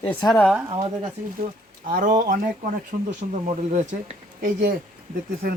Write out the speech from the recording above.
এছাড়া আমাদের কাছে কিন্তু আরও অনেক অনেক সুন্দর সুন্দর মডেল রয়েছে। এই যে দেখতেছেন।